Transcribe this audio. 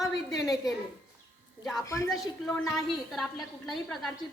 विद्येने केले. म्हणजे आपण जर शिकलो नाही तर आपल्या कुठल्याही प्रकारची.